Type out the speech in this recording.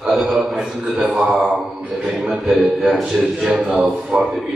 Adevărat, mai sunt câteva evenimente de acest gen foarte bine.